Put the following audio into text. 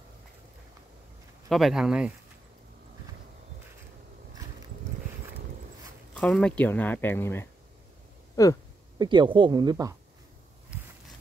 ก็ไปทางไหน เขาไม่เกี่ยวนาแปลงนี้ไหม เออ ไปเกี่ยวโคกนู้นหรือเปล่า?